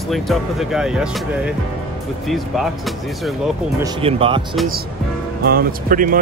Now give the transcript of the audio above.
Linked up with a guy yesterday with these boxes. These are local Michigan boxes. It's pretty much